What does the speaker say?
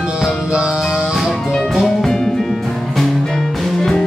My life no more.